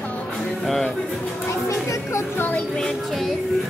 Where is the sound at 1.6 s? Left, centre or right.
Left.